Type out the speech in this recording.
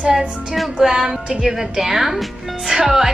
Says too glam to give a damn. So I